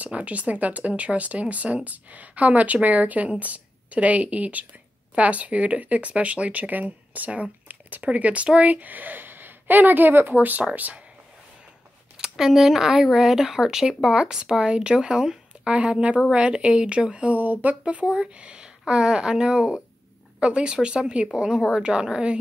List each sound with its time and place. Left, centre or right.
0.0 s speech: right
12.2 s speech: centre; by 17.3 s right
17.3 s speech: right; by 22.4 s centre